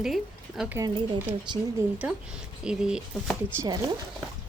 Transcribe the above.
Okay అండి, ఇదైతే వచ్చింది. దీంతో ఇది ఒకటి ఇచ్చారు.